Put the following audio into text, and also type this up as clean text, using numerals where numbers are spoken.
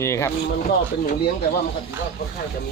นี่ครับ มันก็เป็นหนูเลี้ยงแต่ว่ามันก็ถือว่าค่อนข้างจะมี